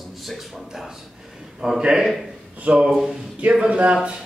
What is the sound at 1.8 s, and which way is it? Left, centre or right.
Speech, centre.